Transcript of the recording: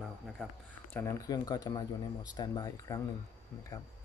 เรานะครับ จากนั้นเครื่องก็จะมาอยู่ในโหมด Standby อีกครั้งหนึ่งนะครับ